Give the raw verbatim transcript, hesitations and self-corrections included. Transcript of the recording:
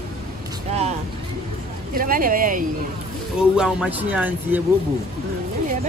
Ah. Kyerɛ ba ne ɛbɛyɛ yi. Owu ahomakye anti ebobo. Mm, ɛne.